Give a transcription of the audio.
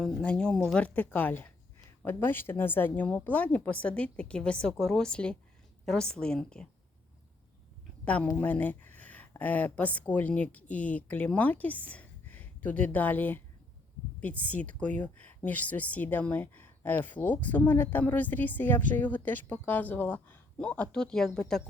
На ньому вертикаль. От бачите, на задньому плані посадити такі високорослі рослинки. Там у мене паскольник і кліматіс, туди далі під сіткою між сусідами флокс у мене там розріс, я вже його теж показувала. Ну, а тут якби так.